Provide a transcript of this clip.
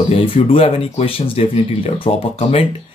If you do have any questions, definitely drop a comment.